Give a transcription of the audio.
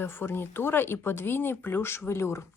Фурнітура і подвійний плюш велюр.